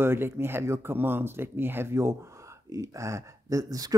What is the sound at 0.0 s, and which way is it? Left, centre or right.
Speech, right.